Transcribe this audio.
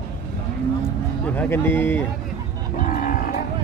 ซื้อขายกันดี